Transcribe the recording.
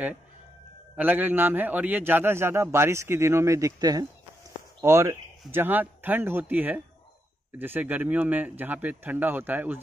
है, अलग अलग नाम है। और ये ज़्यादा से ज़्यादा बारिश के दिनों में दिखते हैं और जहाँ ठंड होती है, जैसे गर्मियों में जहाँ पे ठंडा होता है उस।